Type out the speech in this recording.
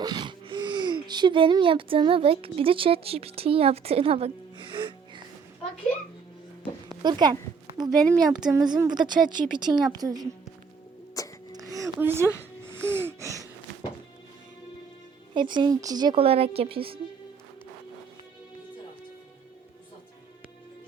Şu benim yaptığıma bak. Bir de ChatGPT'nin yaptığına bak. Bakayım. Furkan, bu benim yaptığım üzüm. Bu da ChatGPT'nin yaptığı üzüm. Üzüm. Hepsini içecek olarak yapıyorsun.